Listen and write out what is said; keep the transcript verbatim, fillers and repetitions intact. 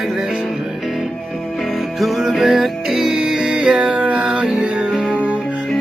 Reckless of me. Could have been easier on you.